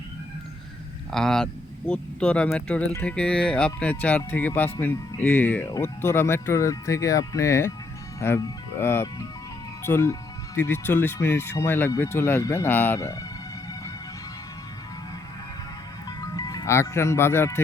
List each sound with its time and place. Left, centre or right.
1.1 s speech: centre
16.0 s music: centre